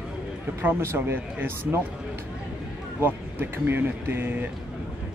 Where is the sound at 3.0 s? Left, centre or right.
Right.